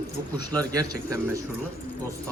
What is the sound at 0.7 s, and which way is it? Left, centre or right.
Speech, centre.